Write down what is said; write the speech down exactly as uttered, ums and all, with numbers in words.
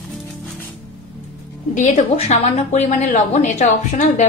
দিয়ে দেবো সামান্য পরিমাণে লবণ, এটা অপশনাল।